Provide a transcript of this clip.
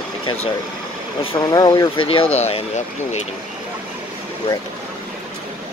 Because it was from an earlier video that I ended up deleting. Rip.